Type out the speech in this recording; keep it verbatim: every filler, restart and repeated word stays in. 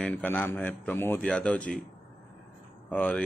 इनका नाम है प्रमोद यादव जी और।